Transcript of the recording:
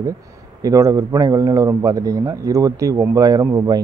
இதோட விற்பனை விலை நிலவரம் பார்த்துட்டிங்கன்னா 29,000 ரூபாய்.